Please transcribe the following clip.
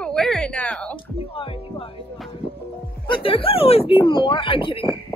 Wear it now. You are, you are, you are. But there could always be more. I'm kidding.